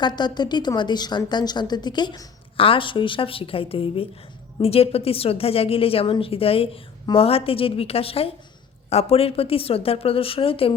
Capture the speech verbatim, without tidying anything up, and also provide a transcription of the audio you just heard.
তত্ত্বটি তোমাদের সন্তান সন্ততিকে আর শৈশব শিখাইতে হইবে। নিজের প্রতি শ্রদ্ধা জাগিলে যেমন হৃদয়ে মহাতেজের বিকাশ হয়, অপরের প্রতি শ্রদ্ধার প্রদর্শনেও তেমনি।